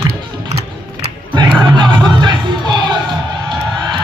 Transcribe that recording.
Make some noise for the Desi Boys!